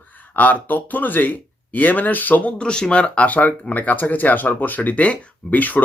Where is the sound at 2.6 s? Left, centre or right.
Centre.